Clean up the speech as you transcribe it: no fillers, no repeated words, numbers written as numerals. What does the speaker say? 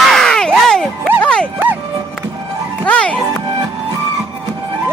Hey, hey, hey.